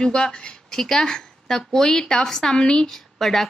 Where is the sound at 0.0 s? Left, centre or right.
Centre.